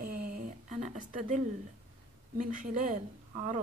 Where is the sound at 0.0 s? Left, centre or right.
Right.